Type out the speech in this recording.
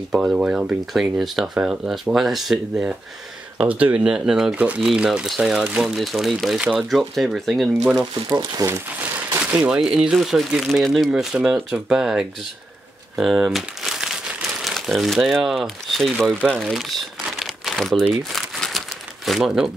By the way, I've been cleaning stuff out, that's why that's sitting there. I was doing that and then I got the email to say I'd won this on eBay, so I dropped everything and went off to Broxbourne. Anyway, and he's also given me a numerous amount of bags. And they are Sebo bags, I believe. They might not